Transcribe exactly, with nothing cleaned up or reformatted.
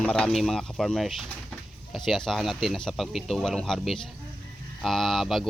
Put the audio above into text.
Marami mga ka-farmers kasi asahan natin na sa pagpito walong harvest uh, bago.